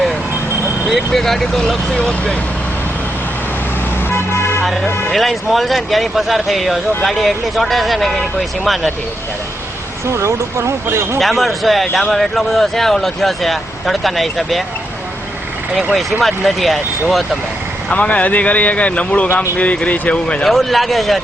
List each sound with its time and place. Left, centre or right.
0.9 s speech: centre
4.1 s vehicle: left
5.1 s speech: centre
10.1 s speech: right
11.2 s speech: centre
16.2 s speech: centre
17.9 s speech: left
20.4 s speech: centre